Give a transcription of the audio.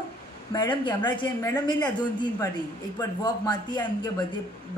Madam कॅमराचेर madam येयल्या 2-3 पाटी, एक पाट वॉक माती आनी मुगे बर्थडे.